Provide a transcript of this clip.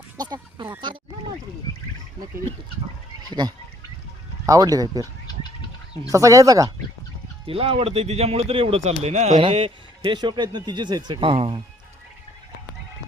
ठीक आहे, आवडली काय पेर? ससा घ्यायचा का? तिला आवडतंय, तिच्यामुळे तर एवढं चाललंय ना. होय ना? हे शौक आहेत ना, तिचेच आहेत सगळे. हां हां.